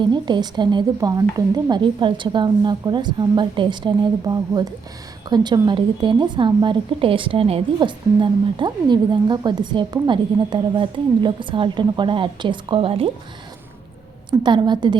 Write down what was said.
Taste అనేది బాగుంటుంది. మరీ పలుచగా ఉన్నా కూడా సాంబార్ టేస్ట్ అనేది బాగోదు. కొంచెం మరిగితేనే సాంబార్కి టేస్ట్ అనేది వస్తుందన్నమాట. ఈ విధంగా కొద్దిసేపు మరిగిన తర్వాత ఇందులోకి సాల్ట్ను కూడా యాడ్ చేసుకోవాలి. తర్వాత.